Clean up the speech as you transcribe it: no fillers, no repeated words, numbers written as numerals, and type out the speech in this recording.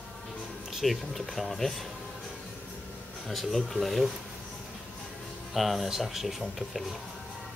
So you come to Cardiff, and it's a local ale, and it's actually from Caerphilly.